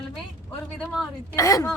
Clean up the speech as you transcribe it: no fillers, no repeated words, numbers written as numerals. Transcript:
ஒரு விதமா ஒரு வித்தியாசமா.